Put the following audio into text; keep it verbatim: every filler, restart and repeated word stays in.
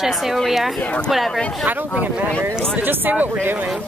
Should I say where we are? Whatever. I don't think it matters. Just say what we're doing.